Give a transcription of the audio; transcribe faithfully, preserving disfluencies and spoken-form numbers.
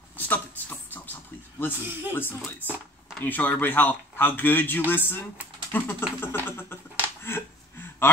Stop it. Stop, stop, stop, please. Listen, listen, please. Can you show everybody how, how good you listen? All